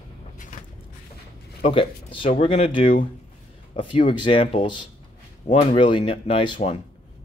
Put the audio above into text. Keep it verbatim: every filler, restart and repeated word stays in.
Okay, so we're gonna do a few examples. One really nice one.